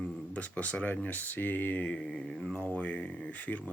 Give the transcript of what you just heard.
Безпосередньо з цієї нової фірми.